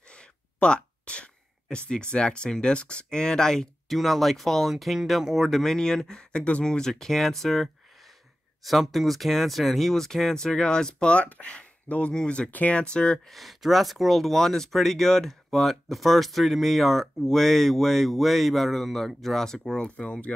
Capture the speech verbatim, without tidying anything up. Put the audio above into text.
But it's the exact same discs, and I do not like Fallen Kingdom or Dominion. I think those movies are cancer. Something was cancer, and he was cancer, guys, but those movies are cancer. Jurassic World one is pretty good, but the first three to me are way, way, way better than the Jurassic World films, guys.